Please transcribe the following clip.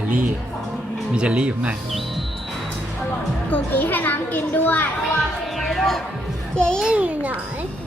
ลลี่ มีเจลลี่อยู่ข้างใน โกกีให้น้ำกินด้วย เจลลี่อยู่ไหน?